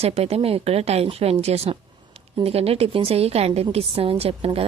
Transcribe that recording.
సేపు అయితే మేము ఇక్కడ టైం స్పెండ్ చేసాం. ఎందుకంటే టిఫిన్స్ అయ్యి క్యాంటీన్కి ఇస్తామని చెప్పాను కదా.